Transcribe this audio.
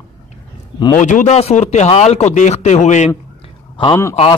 मौजूदा सूरत हाल को देखते हुए हम।